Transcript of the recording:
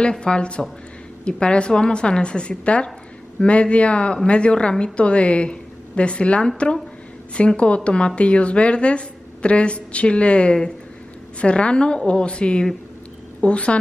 Falso. Y para eso vamos a necesitar medio ramito de cilantro, 5 tomatillos verdes, 3 chiles serrano, o si usan